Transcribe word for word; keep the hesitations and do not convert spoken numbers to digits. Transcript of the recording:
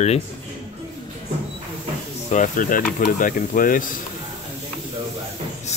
So after that, you put it back in place.